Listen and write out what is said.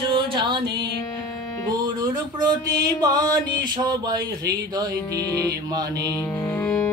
জানে, গুরুর প্রতি বাণী সবাই হৃদয় দিয়ে মানে।